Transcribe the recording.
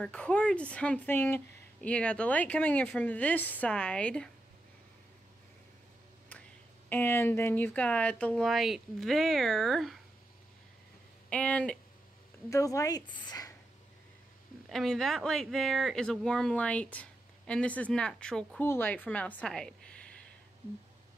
Record something, you got the light coming in from this side, and then you've got the light there, and the lights, I mean, that light there is a warm light, and this is natural cool light from outside.